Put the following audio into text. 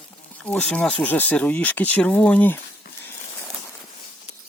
Ось у нас уже сироїжки червоні.